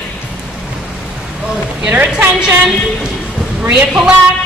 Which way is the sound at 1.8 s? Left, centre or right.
Right.